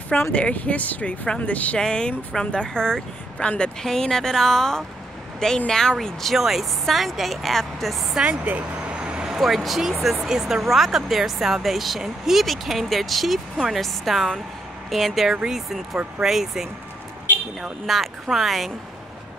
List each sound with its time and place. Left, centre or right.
0.3 s speech: left
1.8 s speech: centre
3.8 s a woman's voice: centre
8.2 s vehicle: right
9.3 s speech: centre
17.8 s speech: centre